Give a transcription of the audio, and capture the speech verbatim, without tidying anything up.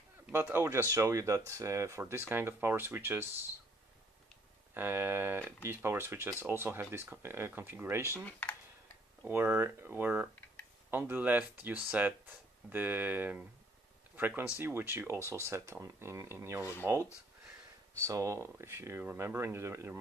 But I will just show you that uh, for this kind of power switches, uh, these power switches also have this co uh, configuration where, where on the left you set the frequency, which you also set on in, in your remote. So if you remember, in the remote